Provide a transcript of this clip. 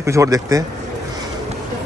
कुछ और देखते हैं।